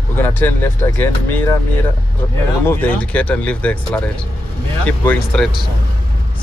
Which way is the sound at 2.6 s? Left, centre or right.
Centre.